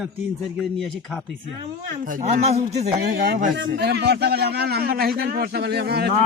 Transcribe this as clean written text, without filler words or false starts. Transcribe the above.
3-4 KG নিয়ে এসে খাতেছি। আমার মাছ উঠতেছে। এরকম পড়তা বলে আমার নাম্বার রাখি দেন, পড়তা বলে আমার।